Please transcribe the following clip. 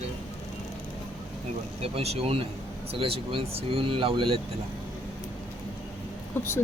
हे बघ, ते पण शिवून आहे, सगळे शिकवून शिवून लावलेले आहेत त्याला. खूप.